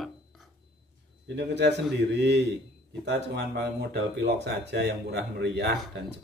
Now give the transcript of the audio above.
Ini ngecat sendiri. Kita cuma modal pilok saja yang murah meriah dan cepat.